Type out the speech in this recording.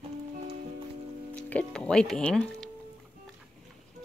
Good boy, Bing.